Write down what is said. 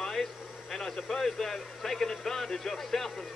And I suppose they've taken advantage of Southland's